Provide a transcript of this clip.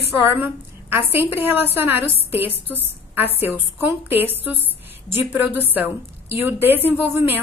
De forma a sempre relacionar os textos a seus contextos de produção e o desenvolvimento.